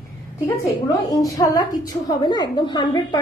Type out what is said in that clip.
ঠিক আছে? এগুলো ইনশাল্লাহ কিচ্ছু হবে না, একদম 100।